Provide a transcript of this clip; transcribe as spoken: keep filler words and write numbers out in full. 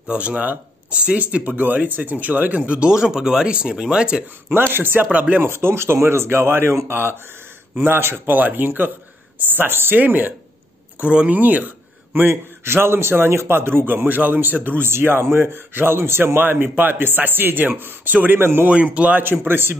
Должна сесть и поговорить с этим человеком. Ты должен поговорить с ней, понимаете? Наша вся проблема в том, что мы разговариваем о наших половинках со всеми, кроме них. Мы жалуемся на них подругам, мы жалуемся друзьям, мы жалуемся маме, папе, соседям. Все время ноем, плачем про себя.